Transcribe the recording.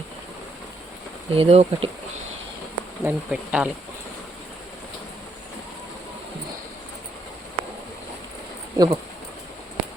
ఏదో ఒకటి దాన్ని పెట్టాలి. ఇగో.